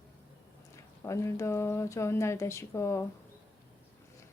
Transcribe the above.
오늘도 좋은 날 되시고.